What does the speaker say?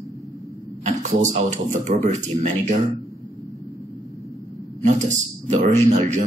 and close out of the property manager. Notice the original.